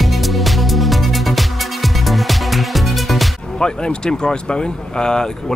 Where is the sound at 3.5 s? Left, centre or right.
Centre.